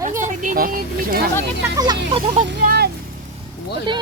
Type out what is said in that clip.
Bakit nakalak pa naman yan? Ito.